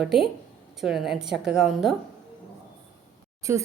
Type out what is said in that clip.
చూడండి ఎంత చక్కగా ఉందో.